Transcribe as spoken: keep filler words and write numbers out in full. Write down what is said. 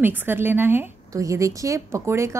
Mix कर लेना है। तो ये देखिए पकोड़े का।